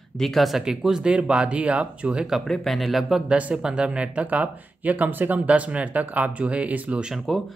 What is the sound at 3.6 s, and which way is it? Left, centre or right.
Speech, centre.